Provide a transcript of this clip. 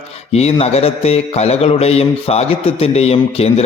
ഈ നഗരത്തെ കലകളുടെയും സാഹിത്യത്തിന്റെയും കേന്ദ്ര.